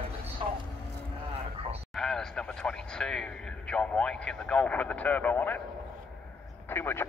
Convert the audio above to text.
The top and across. As number 22, John White in the Golf with the turbo on it. Too much.